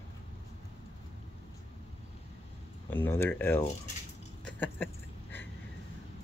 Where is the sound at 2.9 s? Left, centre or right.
Centre.